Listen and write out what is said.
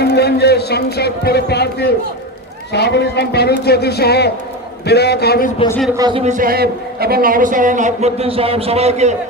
করিমগঞ্জের সংসদ পদপ্রার্থী শাহাবুল ইসলাম ফারুক চৌধুরী সহ বিধায়ক হাফিজ বশির কাসিমি সাহেব এবং অবসর নাজমুদ্দিন সাহেব সবাইকে।